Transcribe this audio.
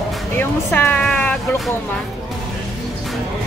Yung sa glaucoma.